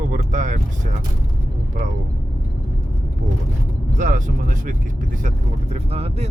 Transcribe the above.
Повертаємося у праву полосу. Зараз у мене швидкість 50 км на годину.